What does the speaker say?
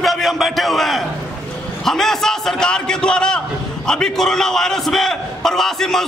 अभी हम बैठे हुए हैं। हमेशा सरकार के द्वारा अभी कोरोना वायरस में प्रवासी।